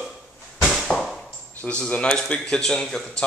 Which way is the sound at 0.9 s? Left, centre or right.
Centre.